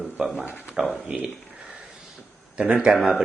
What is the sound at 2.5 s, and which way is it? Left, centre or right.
Speech, right.